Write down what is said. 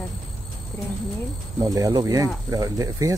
3000. No, léalo bien. Fíjese.